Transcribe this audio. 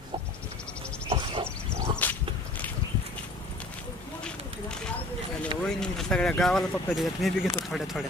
वहिनी तर सगळ्या गावाला पप्प्या देतात, मी बी घेतो थोड्या थोड्या.